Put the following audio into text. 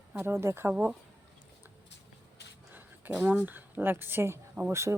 আরও দেখাবো কেমন লাগছে অবশ্যই।